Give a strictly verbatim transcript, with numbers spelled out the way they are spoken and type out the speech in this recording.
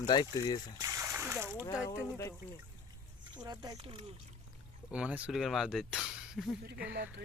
দায়িত্ব দিয়েছে। ওর দায়িত্ব নিত, ওরা দায়িত্ব নিয়ে। ও মানে চুরি করে মাছ দায়িত্ব। চুরি করে মাছ।